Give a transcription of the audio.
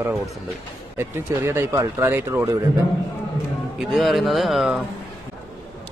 Roads ഉണ്ട്. ഏറ്റവും ചെറിയ type ultralight road ഇവിടെ ഉണ്ട്. ഇത് പറയുന്നത്.